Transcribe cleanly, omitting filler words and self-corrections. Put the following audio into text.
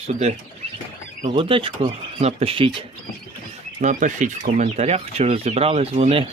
Сюди водичку, напишіть в коментарях, чи розібрались вони.